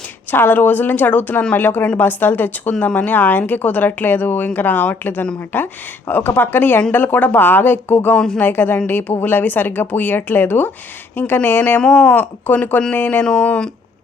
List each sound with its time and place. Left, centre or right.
0.3 s speech: left
8.1 s speech: centre
8.4 s speech: left
11.8 s speech: left
12.5 s speech: left
13.2 s speech: left